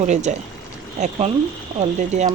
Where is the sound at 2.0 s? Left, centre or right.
Right.